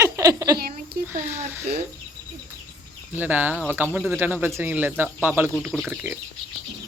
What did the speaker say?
எனக்கே பயமா இருக்கு. இல்லைடா, அவள் கம்முன்னு இருந்துட்டானா பிரச்சனை இல்லை. தான் பாப்பாளுக்கு விட்டு கொடுக்குறக்கு.